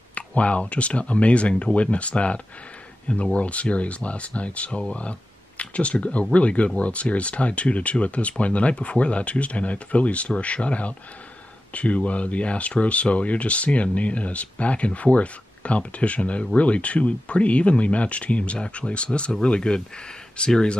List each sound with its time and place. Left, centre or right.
0.1 s speech: left